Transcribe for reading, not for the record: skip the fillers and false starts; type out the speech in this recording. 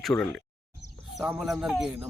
చూడండి. స్వాములందరికీ.